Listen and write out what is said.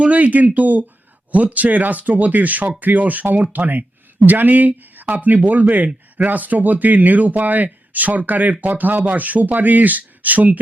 কিন্তু হচ্ছে রাষ্ট্রপতির সক্রিয় সমর্থনে। জানি আপনি বলবেন রাষ্ট্রপতি নিরুপায়, সরকারের কথা বা সুপারিশ শুনতে।